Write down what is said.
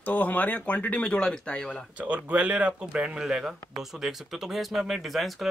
तो हमारे यहाँ क्वांटिटी में जोड़ा बिकता है ये वाला। अच्छा, और ग्वालियर आपको ब्रांड मिल जाएगा दोस्तों, देख सकते हो। तो भैया इसमें अपने डिजाइन कलर।